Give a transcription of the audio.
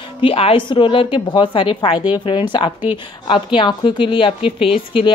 तो ice roller के बहुत सारे फ़ायदे हैं फ्रेंड्स, आपकी आंखों के लिए, आपके फेस के लिए।